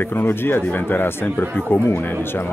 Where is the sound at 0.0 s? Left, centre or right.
Left.